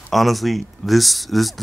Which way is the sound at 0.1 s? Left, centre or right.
Centre.